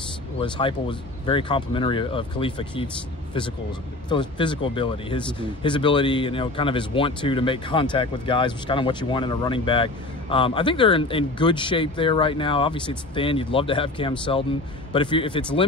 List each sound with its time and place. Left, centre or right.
0.4 s speech: centre
4.1 s speech: centre